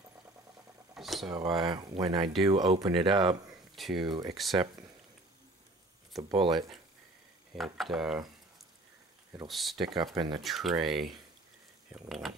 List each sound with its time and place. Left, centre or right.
0.9 s vehicle: centre
1.6 s speech: right
3.7 s speech: centre
6.3 s speech: centre
7.5 s speech: centre
9.5 s speech: centre
10.1 s speech: centre
10.4 s speech: centre
12.1 s speech: centre